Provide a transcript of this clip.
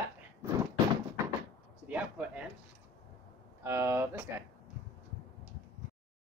To the output end of this guy.